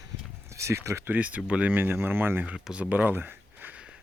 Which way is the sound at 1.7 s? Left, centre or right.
Right.